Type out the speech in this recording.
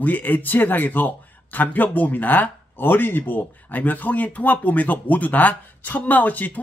우리 H해상에서 간편보험이나 어린이보험 아니면 성인 통합보험에서 모두 다 1,000만 원씩.